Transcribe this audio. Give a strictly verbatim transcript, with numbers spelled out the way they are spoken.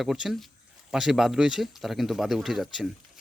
করছেন। পাশে বাঁধ রয়েছে, তারা কিন্তু বাঁধে উঠে যাচ্ছেন।